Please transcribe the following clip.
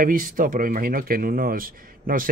He visto, pero me imagino que en unos, no sé,